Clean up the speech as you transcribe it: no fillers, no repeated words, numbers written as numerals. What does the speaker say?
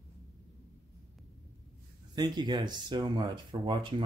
Thank you guys so much for watching.